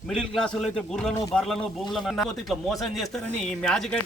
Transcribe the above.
Middle class వాళ్ళు అయితే గుర్రలను, బర్రెలను, భూములను ఇట్లా మోసం చేస్తారని ఈ మ్యాజిక్.